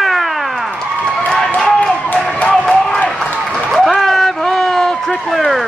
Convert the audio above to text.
5-hole trickler.